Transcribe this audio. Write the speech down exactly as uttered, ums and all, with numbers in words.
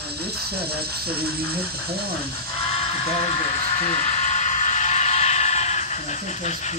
And it's set up so when you hit the horn, the bell goes too. And I think S P.